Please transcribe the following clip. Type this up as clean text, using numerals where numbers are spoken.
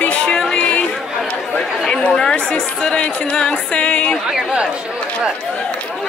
Officially a nursing student, you know what I'm saying? Here, look. Look.